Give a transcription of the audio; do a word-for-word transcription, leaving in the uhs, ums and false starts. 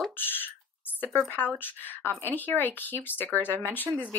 Zipper pouch. Um, in here I keep stickers. I've mentioned this